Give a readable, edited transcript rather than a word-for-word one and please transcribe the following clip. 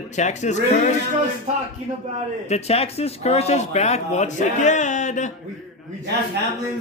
Texas curse. Just talking about it. The Texas curse is back once again. That's Hamlin.